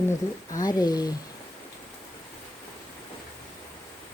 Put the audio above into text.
ആര്?